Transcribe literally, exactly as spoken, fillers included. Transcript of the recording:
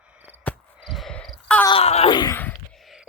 Ah!